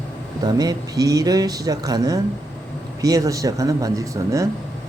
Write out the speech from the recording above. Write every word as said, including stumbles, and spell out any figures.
그 다음에 B를 시작하는, B에서 시작하는 반직선은